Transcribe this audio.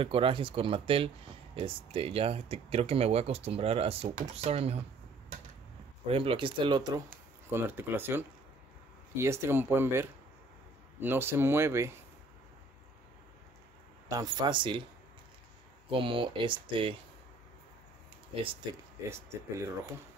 Corajes con Mattel. Ya creo que me voy a acostumbrar a su... Ups, sorry, mijo. Por ejemplo, aquí está el otro con articulación. Y este, como pueden ver, no se mueve tan fácil como este pelirrojo.